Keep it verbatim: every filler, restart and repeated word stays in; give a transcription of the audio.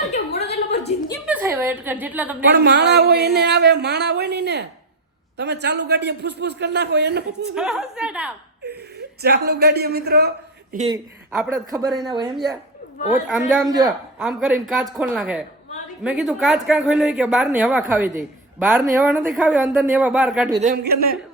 કે મોડો એટલો પર જિંદગીમાં નથી આવ્યો એટલે જેટલા તમને. પણ માણા હોય એને આવે, માણા હોય ને એને. તમે ચાલુ ગાડીએ ફૂસફૂસ કરી નાખો એનું. Shut up. ચાલુ ગાડીએ મિત્રો, એ આપણે જ ખબર ના હોય, સમજ્યા? ઓ આમ જો, આમ જો, આમ કરીને કાચ ખોલ નાખે. મેં કીધું કાચ કાં ખોલ્યો? કે બહારની હવા ખાવી હતી. બહારની હવા નથી ખાવી, અંદરની હવા બહાર કાઢવી હતી એમ કે ને.